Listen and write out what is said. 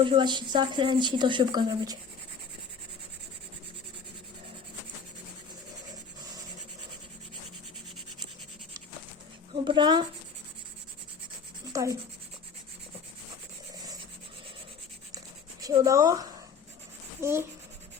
Używać zaklęć i to szybko zrobić. Dobra. Tutaj. Się udało. I.